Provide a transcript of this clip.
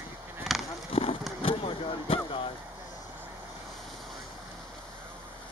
Oh my God, he just died.